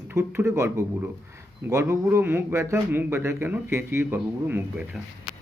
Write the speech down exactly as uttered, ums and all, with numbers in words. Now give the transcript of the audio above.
থুরথুরে গল্প বুড়ো, গল্প বুড়ো মুখ ব্যথা, মুখ ব্যথা কেন, চেঁচিয়ে গল্প বুড়ো মুখ ব্যথা।